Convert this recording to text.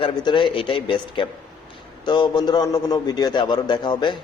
ভিতরে এটাই best cab. তো বন্ধুরা, অন্য কোনো ভিডিওতে আবারও দেখা হবে।